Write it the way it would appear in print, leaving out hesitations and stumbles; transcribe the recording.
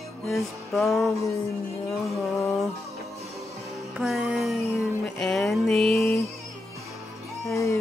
Is bold claim any.